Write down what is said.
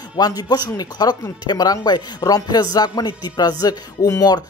Wanjwi bosongni khoroknwi themrang bai romphrejakmani Tiprajwk umor.